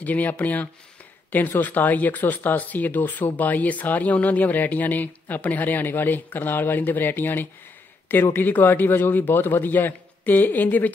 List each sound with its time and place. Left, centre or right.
0.0 s speech: left